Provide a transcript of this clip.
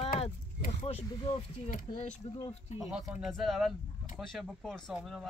بعد خوش بگفتی و پدرش بگفتی. خواستم نظر اول خوش بپرسم اینم.